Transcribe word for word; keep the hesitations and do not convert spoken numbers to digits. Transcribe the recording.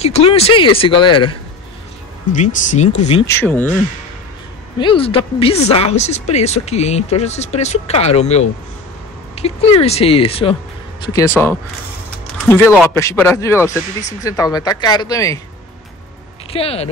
Que clearance é esse, galera? vinte e cinco, vinte e um. Meu, tá bizarro esses preços aqui, hein? Tô achando esses preços caros, meu. Que clearance é esse, ó? Isso aqui é só envelope, achei barato de envelope, setenta e cinco centavos, mas tá caro também. Caramba.